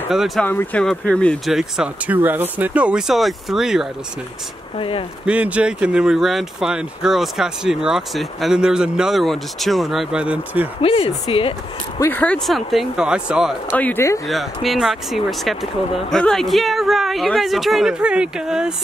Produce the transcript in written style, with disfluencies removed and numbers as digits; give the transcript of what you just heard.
Another time we came up here, me and Jake saw 2 rattlesnakes. No, we saw like 3 rattlesnakes. Oh yeah. Me and Jake, and then we ran to find girls, Cassidy and Roxy, and then there was another one just chilling right by them too. We didn't see it. We heard something. Oh, I saw it. Oh, you did? Yeah. Me and Roxy were skeptical though. We're like, yeah, right, you guys are trying to prank us.